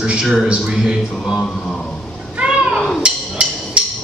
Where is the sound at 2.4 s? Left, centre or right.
Right.